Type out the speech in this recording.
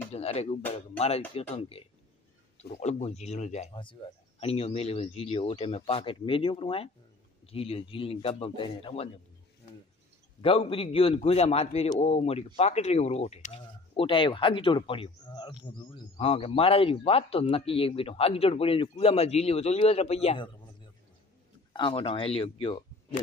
अरे ऊपर महाराज क्यों तो के थोड़ो अळगो झीलणो जाए। हाँ, सही बात है। अणियो मेले में झीलियो, ओटे में पाकेट मेलियो पर है। झीलियो, झीलनी गाबा में पहरे रवाने हुयो। गाँव परी गयो ने गुंजा माथ पेरे, ओ मोड़ी के पाकेट रे रोट है। हाँ। ओटा एक हागी तोड़ पड़ियो। हाँ, के महाराज री बात तो नक्की, एक बेटो हागी तोड़ पड़ियो, जो कुआ में झीलियो तो लियो रुपया। हाँ, ओटा हेलियो गयो।